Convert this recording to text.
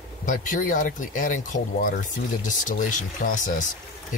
By periodically adding cold water through the distillation process, it